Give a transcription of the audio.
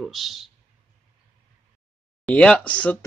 Ya,